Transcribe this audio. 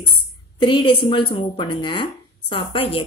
3 decimals move பண்ணுங்க. So அப்போ.